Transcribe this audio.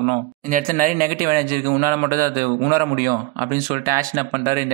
இந்த இடத்துல நிறைய நெகட்டிவ் எனர்ஜி இருக்குது, உன்னால் மட்டும் தான் அது உணர முடியும் அப்படின்னு சொல்லிட்டு ஆஷ் என்ன பண்ணுறாரு, இந்த